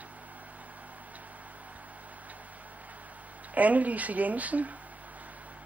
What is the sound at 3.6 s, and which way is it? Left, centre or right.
Speech, right.